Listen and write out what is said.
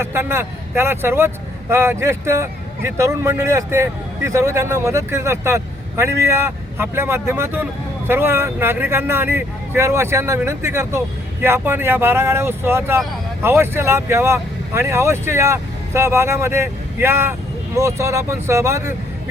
असताना त्याला सर्वच ज्येष्ठ जी तरुण मंडळी असते ती सर्व त्यांना मदत करीत असतात. आणि मी या आपल्या माध्यमातून सर्व नागरिकांना आणि शहरवासियांना विनंती करतो की आपण या 12 गाड्या उत्सवाचा अवश्य लाभ घ्यावा आणि अवश्य या सहभागामध्ये, या महोत्सवात आपण सहभाग.